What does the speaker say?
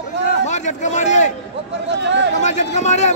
मार झटका मारिए, झटका मार, झटका मारिए।